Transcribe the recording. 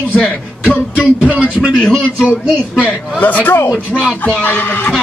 At. Come through, pillage many hoods on Wolfback. Let's go. I do a drive-by in the